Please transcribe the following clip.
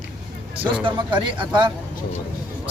દુષ્કર્મ કરી અથવા.